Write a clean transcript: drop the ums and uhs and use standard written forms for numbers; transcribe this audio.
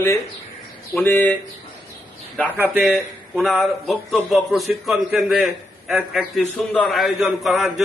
উনি ঢাকাতে ওনার বক্তব্য প্রশিক্ষণ কেন্দ্রে একটি সুন্দর আয়োজন করার জন্য।